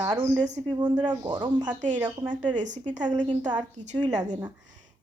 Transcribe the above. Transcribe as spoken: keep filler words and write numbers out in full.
দারুণ রেসিপি বন্ধুরা, গরম ভাতে এরকম একটা রেসিপি থাকলে কিন্তু আর কিছুই লাগে না।